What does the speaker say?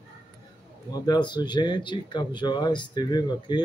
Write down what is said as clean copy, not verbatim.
Um abraço, gente. Cabo Joás, esteve aqui.